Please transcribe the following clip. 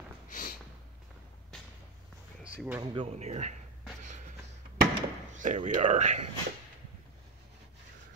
Gotta see where I'm going here. There we are.